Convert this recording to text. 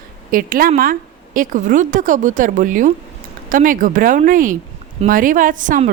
એટલામાં એક વૃદ્ધ કબૂતર બોલ્યું, "તમે ગભરાઓ નહીં, મારી વાત સાંભળો.